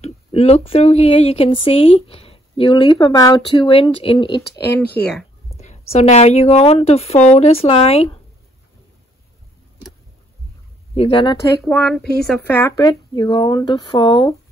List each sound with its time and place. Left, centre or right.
0.0 s speech: left
4.7 s speech: centre
5.5 s speech: left
11.0 s speech: centre
11.6 s speech: centre